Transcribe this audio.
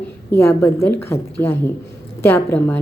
याबद्दल खात्री आहे. त्याप्रमाणे.